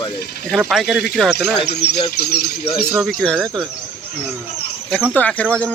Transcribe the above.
এখানে পাইকারি বিক্রি হতো না? পাইকারি বিক্রি হয়, খুচরো বিক্রি হয়। খুচরো বিক্রি হয়, তাই তো? এখন তো আখের বাজার।